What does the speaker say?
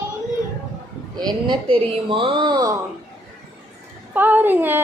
என்ன தெரியுமா? பாருங்க.